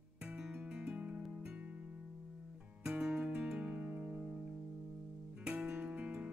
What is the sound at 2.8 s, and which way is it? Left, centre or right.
Music, centre.